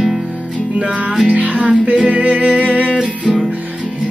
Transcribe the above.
Not happy for.